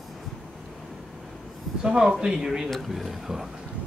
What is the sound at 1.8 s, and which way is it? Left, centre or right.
Speech, centre.